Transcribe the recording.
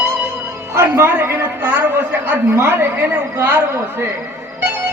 આજ મારે એને તારવો છે, આજ મારે એને ઉગારવો છે.